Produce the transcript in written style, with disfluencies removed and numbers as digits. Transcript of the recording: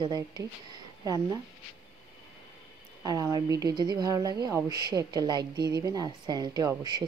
একটি রান্না। আর আমার ভিডিও যদি ভালো লাগে অবশ্যই একটা লাইক দিয়ে দিবেন, আর চ্যানেলটি অবশ্যই।